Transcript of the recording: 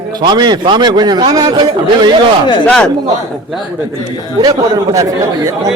சுவாமி சுவாமி கொஞ்சம் அப்படியே வைங்கோ. சார். ஒரே போட்டு.